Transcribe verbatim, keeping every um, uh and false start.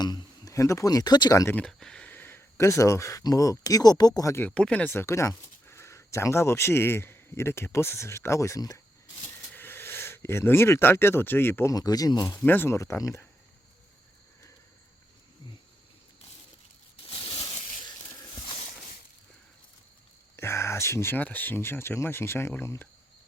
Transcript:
핸드폰이 터치가 안 됩니다. 그래서 뭐 끼고 벗고 하기 불편해서 그냥 장갑 없이 이렇게 버섯을 따고 있습니다. 예, 능이를 딸 때도 저기 보면 거진 뭐 맨손으로 땁니다. 야, 싱싱하다, 싱싱, 정말 싱싱하게 올라옵니다.